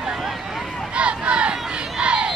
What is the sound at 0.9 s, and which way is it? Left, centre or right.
Crowd, right.